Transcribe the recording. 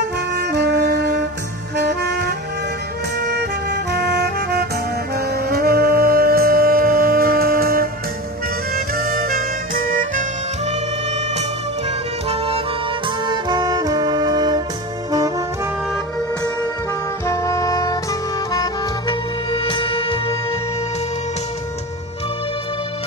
(no speech)